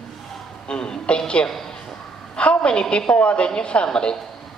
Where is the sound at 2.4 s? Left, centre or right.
Left.